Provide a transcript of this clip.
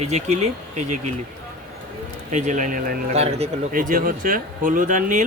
এই যে ক্লিপ, এই যে ক্লিপ, এই যে লাইনে লাইনে লাগাইলাম। এই যে হচ্ছে হলুদ আর নীল।